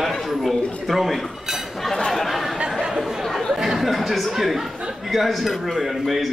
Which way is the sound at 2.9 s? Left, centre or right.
Centre.